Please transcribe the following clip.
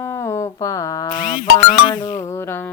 Rupa Pandurang.